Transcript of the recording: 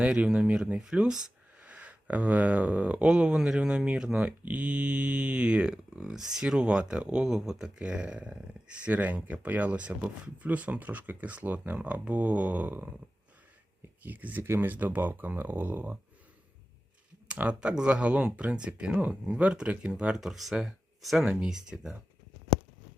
Нерівномірний флюс, олово нерівномірно і сірувате олово таке сіреньке, паялося або флюсом трошки кислотним, або з якимись добавками олова. А так загалом, в принципі, ну, інвертор як інвертор, все на місці, да.